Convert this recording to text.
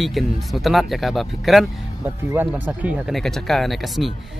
Kin sngewtynnat ïa kaba phi kren bad phi wan ban sakhi ha kane ka jaka kane ka sngi.